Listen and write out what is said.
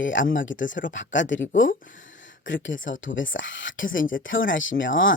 안마기도 새로 바꿔드리고 그렇게 해서 도배 싹 해서 이제 퇴원하시면.